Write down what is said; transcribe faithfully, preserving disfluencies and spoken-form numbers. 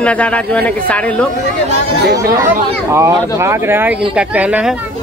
नज़ारा जो है ना कि सारे लोग देख रहे हैं और भाग रहा है, इनका कहना है।